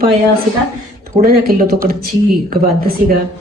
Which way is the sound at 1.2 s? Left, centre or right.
Right.